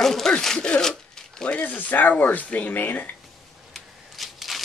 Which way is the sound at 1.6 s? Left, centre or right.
Left.